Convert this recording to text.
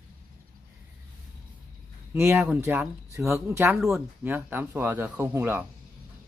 Nghe còn chán, sửa cũng chán luôn nhá. Tám sò giờ không hùng lòng.